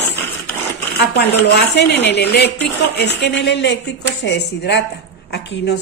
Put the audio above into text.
A cuando lo hacen en el eléctrico, es que en el eléctrico se deshidrata. Aquí no.